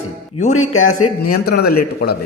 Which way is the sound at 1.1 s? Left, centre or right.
Left.